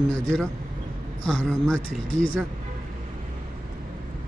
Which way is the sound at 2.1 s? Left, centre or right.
Right.